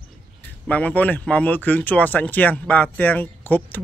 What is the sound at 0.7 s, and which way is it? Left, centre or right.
Speech, left.